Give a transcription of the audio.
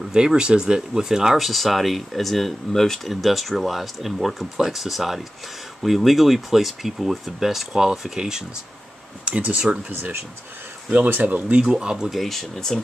Weber says that within our society, as in most industrialized and more complex societies, we legally place people with the best qualifications into certain positions. We almost have a legal obligation. In some